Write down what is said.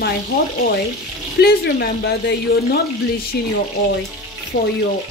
My hot oil. Please remember that you're not bleaching your oil for your